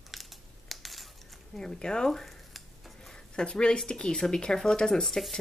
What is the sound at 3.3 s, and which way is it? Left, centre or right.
Speech, left.